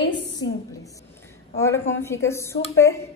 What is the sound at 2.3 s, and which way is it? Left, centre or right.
Speech, centre.